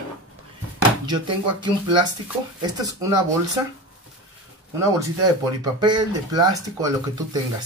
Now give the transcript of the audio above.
Yo tengo aquí un plástico. Esta es una bolsa, una bolsita de polipapel, de plástico, de lo que tú tengas.